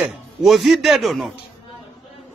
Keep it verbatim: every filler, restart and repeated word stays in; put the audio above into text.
Was he dead or not?